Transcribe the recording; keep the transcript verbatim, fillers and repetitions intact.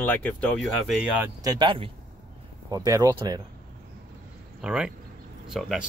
Like if though you have a uh, dead battery or a bad alternator. All right, so that's